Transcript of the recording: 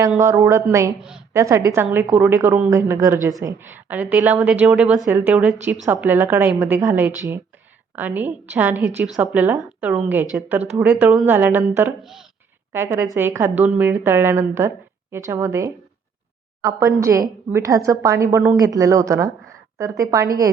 अंगावर उडत नाही, त्यासाठी चांगले कोरडे करून घेणं गरजेचं आहे. आणि तेलामध्ये जेवढे बसेल तेवढे चिप्स आपल्याला कढाईमध्ये घालायचे आणि छान हे चिप्स आपल्याला तळून घ्यायचे. तर थोडे तळून झाल्यानंतर काय करायचं आहे, एखाद 2 मिनिट तळल्यानंतर याच्यामध्ये आपण जे मिठाचं पाणी बनवून घेतलेलं होतं ना, तर ते पाणी घ्यायचं.